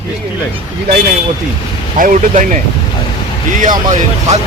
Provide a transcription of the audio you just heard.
ही line आहे वरती, high voltage line आहे ही. खास.